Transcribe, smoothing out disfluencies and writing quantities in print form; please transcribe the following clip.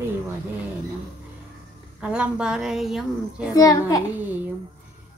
വചനം കള്ളം പറയും ചെറുനായിയും.